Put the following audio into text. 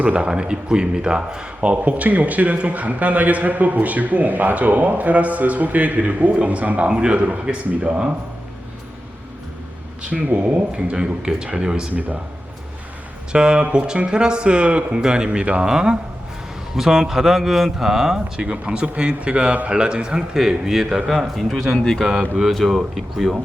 나가는 입구입니다. 복층 욕실은 좀 간단하게 살펴보시고 마저 테라스 소개해드리고 영상 마무리하도록 하겠습니다. 층고 굉장히 높게 잘 되어 있습니다. 자, 복층 테라스 공간입니다. 우선 바닥은 다 지금 방수 페인트가 발라진 상태 위에다가 인조잔디가 놓여져 있고요.